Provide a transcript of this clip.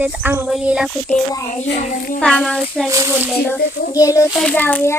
आंघोलीला कुठे जायचं? फार्म हाऊसला मी बोललेलो, गेलो तर जाऊया.